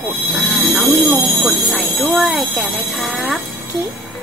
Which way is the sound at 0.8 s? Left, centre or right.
Centre.